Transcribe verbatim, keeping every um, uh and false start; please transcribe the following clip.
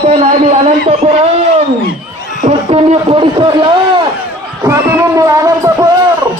నాది అనంతపురం, పుట్టింది పొడిచర్ల, చదివింది అనంతపురం.